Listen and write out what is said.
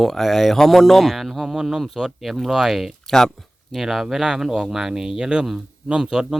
ไอ้ฮอร์โมนนม แม่นฮอร์โมนนมสดเอ็มร้อย ครับ นี่ล่ะเวลามันออกหมากนี่อย่าลืมนมสดนม